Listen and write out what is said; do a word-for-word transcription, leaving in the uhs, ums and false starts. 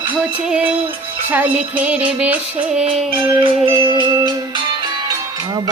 ঘোচে শালিখের বেশে।